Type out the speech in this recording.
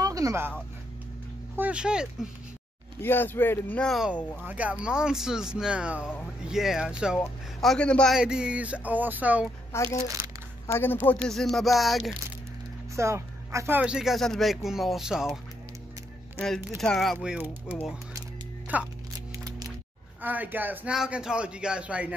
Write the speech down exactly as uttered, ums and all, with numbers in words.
Talking about? Holy shit. You guys ready to know? I got monsters now. Yeah, so I'm gonna buy these also. I gonna I'm gonna put this in my bag. So I probably see you guys at the break room also. And the time we will, we will talk. Alright guys, now I can talk to you guys right now.